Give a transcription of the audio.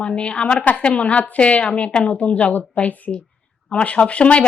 মানে আমার কাছে মনে হচ্ছে আমি একটা নতুন জগৎ পাইছি। আমার সবসময়।